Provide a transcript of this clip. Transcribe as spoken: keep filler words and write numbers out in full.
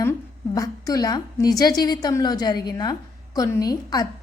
భక్తుల నిజ జీవితంలో జరిగిన కొన్ని.